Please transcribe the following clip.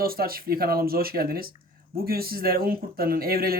Dostlar Çiftliği kanalımıza hoş geldiniz. Bugün sizlere un kurtlarının evreleri